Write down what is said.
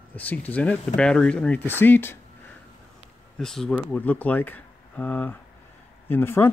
The seat is in it. The battery is underneath the seat. This is what it would look like in the front.